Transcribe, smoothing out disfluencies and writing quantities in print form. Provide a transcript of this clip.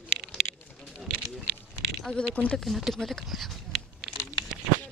Hago de cuenta que no tengo la cámara.